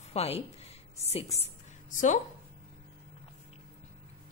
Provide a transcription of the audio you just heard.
5, 6. So